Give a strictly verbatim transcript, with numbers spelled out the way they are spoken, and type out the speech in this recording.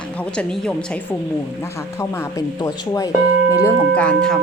เขาก็จะนิยมใช้ full moon นะคะ เข้ามาเป็นตัวช่วยในเรื่องของการทำ